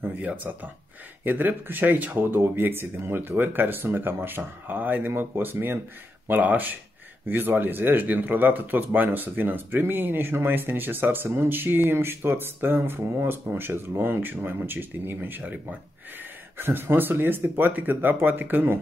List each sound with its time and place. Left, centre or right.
0.0 s speech: right
16.5 s speech: right